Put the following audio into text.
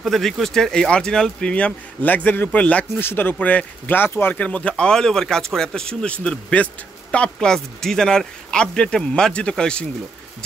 আপনাদের রিকোয়েস্টের এই original premium লাক্সারির উপরে লাকনু সুতার উপরে গ্লাস ওয়ার্কের মধ্যে অল ওভার কাজ করে এত সুন্দর সুন্দর best top class designer update মার্জিত কালেকশনগুলো।